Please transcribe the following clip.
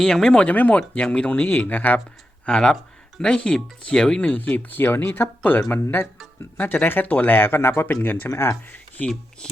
ยังไม่หมดยังไม่หมดยังมีตรงนี้อีกนะครับรับได้หีบเขียวอีกหนึ่งหีบเขียวนี่ถ้าเปิดมันได้ น่าจะได้แค่ตัวแรก็นับว่าเป็นเงินใช่ไหมอ่ะหีบ